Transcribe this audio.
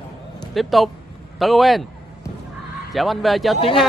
Tiếp tục Tự Owen trả banh về cho Tiến.